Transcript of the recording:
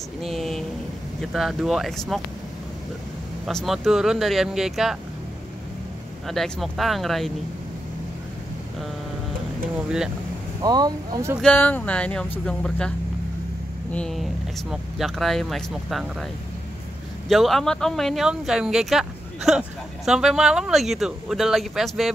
Ini kita duo Xmox. Pas mau turun dari MGK ada Xmox Tangrai ini. Ini mobilnya Om Sugeng. Nah, ini Om Sugeng Berkah. Ini Xmox Jakrai sama Xmox Tangrai. Jauh amat Om mainnya Om ke MGK. Sampai malam lagi tuh. Udah lagi PSBB.